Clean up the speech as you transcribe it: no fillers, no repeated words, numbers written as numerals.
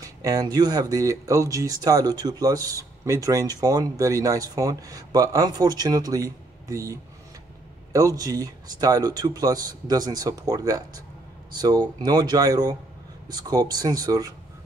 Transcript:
And you have the LG Stylo 2 Plus mid-range phone, very nice phone, but unfortunately the LG Stylo 2 Plus doesn't support that. So no gyroscope sensor.